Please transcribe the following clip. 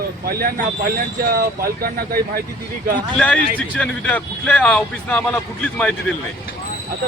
पाल्यांच्या पालकांना काही माहिती दिली का? कुठल्याही शिक्षण विद्या, कुठल्याही ऑफिसनं आम्हाला कुठलीच माहिती दिली नाही. आता.